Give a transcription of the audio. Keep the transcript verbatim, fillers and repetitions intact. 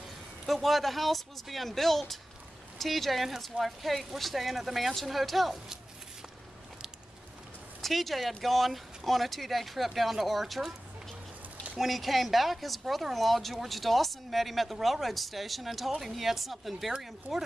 But while the house was being built, T J and his wife Kate were staying at the Mansion Hotel. T J had gone on a two-day trip down to Archer. When he came back, his brother-in-law, George Dawson, met him at the railroad station and told him he had something very important.